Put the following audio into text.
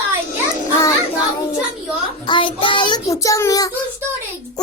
Aylık ama daha uçamıyor. Ayda uçamıyor. Uçtu oraya gitti.